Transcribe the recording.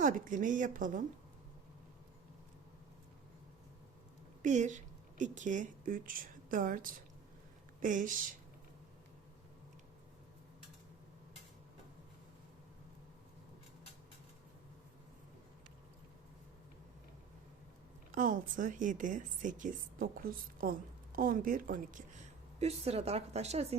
Sabitlemeyi yapalım. 1, 2, 3, 4, 5, 6, 7, 8, 9, 10, 11, 12. Üst sırada arkadaşlar.